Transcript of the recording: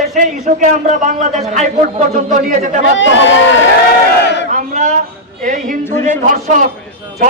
সেই ইস্যুকে আমরা বাংলাদেশ হাইকোর্ট পর্যন্ত নিয়ে যেতে বাধ্য হব। আমরা এই হিন্দুদের ধর্ষক।